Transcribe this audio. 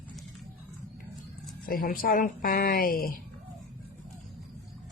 ใส่หอมซอยลงไป